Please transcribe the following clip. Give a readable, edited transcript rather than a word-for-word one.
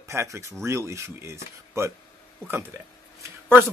Patrick's real issue is, but we'll come to that. First of